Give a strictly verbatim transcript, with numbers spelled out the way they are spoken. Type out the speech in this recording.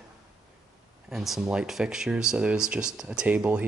and some light fixtures. So there's just a table here.